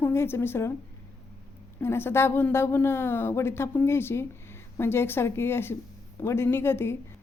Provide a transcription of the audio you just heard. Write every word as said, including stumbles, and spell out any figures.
घ्यायचं मिश्रण आणि असं दाबून दाबून वडी थापून घ्यायची, म्हणजे एकसारखी अशी वडी निघते.